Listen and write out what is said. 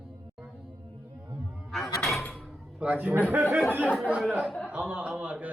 Bırak. Ama arkadaşlar.